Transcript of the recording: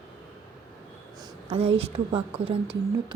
ಅದೇ ice tube ಹಾಕಿದ್ರಂತೂ ಇನ್ನೂ.